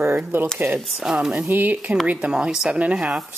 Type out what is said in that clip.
For little kids, and he can read them all. He's 7.5.